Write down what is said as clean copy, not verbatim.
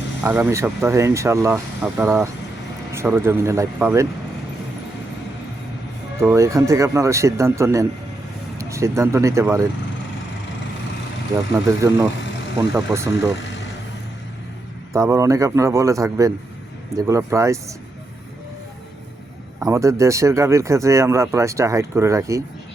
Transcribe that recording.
আগামী সপ্তাহে ইনশাল্লাহ আপনারা সরজমিনে লাইভ পাবেন। তো এখান থেকে আপনারা সিদ্ধান্ত নেন, সিদ্ধান্ত নিতে পারেন যে আপনাদের জন্য কোনটা পছন্দ। তা আবার অনেক আপনারা বলে থাকবেন যেগুলো প্রাইস, আমাদের দেশের গাভীর ক্ষেত্রে আমরা প্রাইসটা হাইড করে রাখি।